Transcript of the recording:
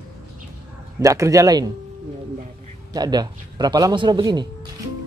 Ndak kerja lain? Ya, ndak ada. Ndak ada. Berapa lama sudah begini?